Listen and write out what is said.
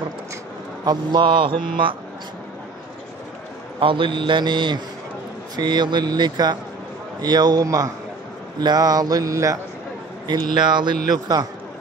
അല്ലാഹുമ്മ അളില്ലനി ഫീ ളില്ലിക യൗമ ലാ ളില്ല ഇല്ലാ ളില്ലുക.